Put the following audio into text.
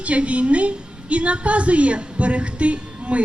Війни і наказує берегти мир.